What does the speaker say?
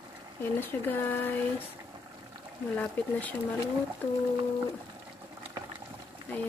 Ayan na siya guys. Malapit na siya maluto. Ayan.